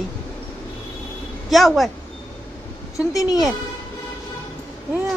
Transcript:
क्या हुआ है? सुनती नहीं है।